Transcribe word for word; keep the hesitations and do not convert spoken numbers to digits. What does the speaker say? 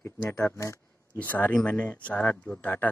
कितने टर्न है, ये सारी मैंने सारा जो डाटा।